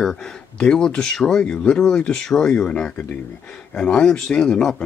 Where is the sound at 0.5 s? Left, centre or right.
Centre.